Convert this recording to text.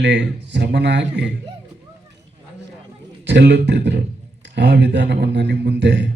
ಸಮನಾಗಿ ಚೆಲ್ಲುತ್ತಿದ್ದರು. ಆ ವಿಧಾನವನ್ನು ನಿಮ್ಮ ಮುಂದೆ.